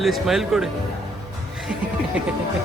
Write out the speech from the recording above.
ಇಲ್ಲಿ ಸ್ಮೈಲ್ ಕೊಡಿ.